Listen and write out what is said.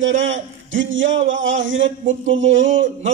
Dünya ve ahiret mutluluğu.